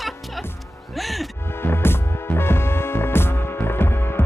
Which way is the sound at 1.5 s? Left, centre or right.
Left.